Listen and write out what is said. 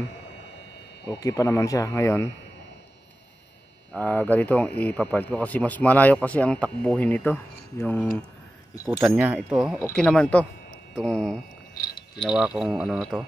Okay pa naman siya ngayon. Ganito ang ipapalit ko kasi mas malayo kasi ang takbuhin nito, yung ikutan niya. Ito, okay naman to. Itong ginawa kong ano na to.